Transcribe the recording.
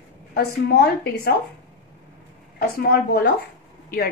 A small ball of your